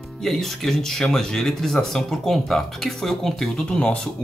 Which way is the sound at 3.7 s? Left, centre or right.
Centre.